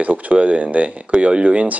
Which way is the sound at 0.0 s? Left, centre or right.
Right.